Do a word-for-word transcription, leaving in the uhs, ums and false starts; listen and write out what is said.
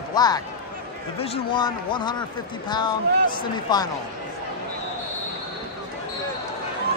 Black. Division one, one hundred fifty pound semifinal.